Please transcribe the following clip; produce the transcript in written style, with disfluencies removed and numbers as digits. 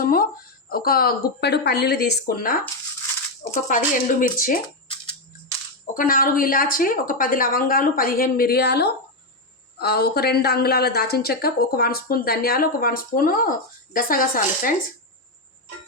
ఒక గుప్పెడు పల్లీలు తీసుకున్నా, ఒక 10 ఎండుమిర్చి, ఒక 4 ఇలాచి, ఒక 10 లవంగాలు, 15 మిరియాలు, ఒక 2 అంగుళాల దాల్చిన చెక్క, ఒక 1 స్పూన్ ధనియాలు, ఒక 1 స్పూను గసగసాలు ఫ్రెండ్స్.